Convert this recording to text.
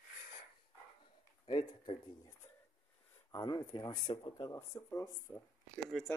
А это кабинет. А ну это я вам все показал, все просто. Как говорится.